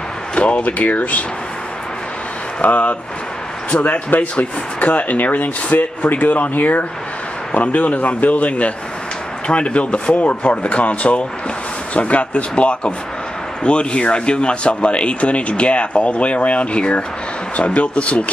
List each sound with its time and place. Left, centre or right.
0.4 s speech: left
2.6 s speech: left